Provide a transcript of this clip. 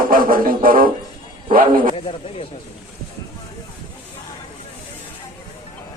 రూపాయలు ప్రకటించారు. వారిని.